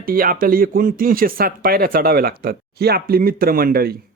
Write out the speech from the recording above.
आपल्याला एकूण 307 पायऱ्या चढाव्या लागतात. ही आपली मित्रमंडळी.